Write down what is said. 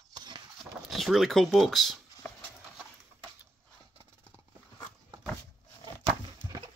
Just really cool books.